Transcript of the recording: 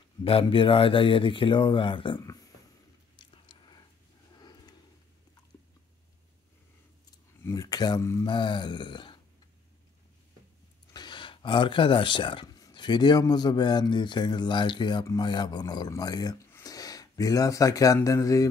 Ben bir ayda 7 kilo verdim. Mükemmel. Arkadaşlar, videomuzu beğendiyseniz like yapmayı, abone olmayı, bilhassa kendinize iyi.